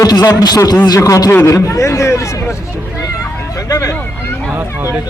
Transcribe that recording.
464 hızlıca kontrol edelim. En değerlisi burası.